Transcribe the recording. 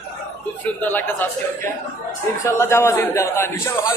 খুব সুন্দর লাগতেছে আজকে। ওকে, ইনশাল্লাহ যাওয়া চিন্তা।